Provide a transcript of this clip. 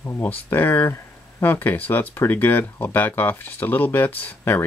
Almost there. Okay, so that's pretty good. I'll back off just a little bit. There we